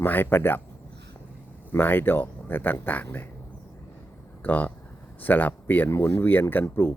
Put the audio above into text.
ไม้ประดับ ไม้ดอกต่างๆเลย ก็สลับเปลี่ยนหมุนเวียนกันปลูก